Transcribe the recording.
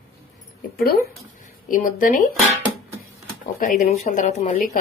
ఇప్పుడు ఈ ముద్దని ఒక 5 నిమిషాల తర్వాత మళ్ళీ.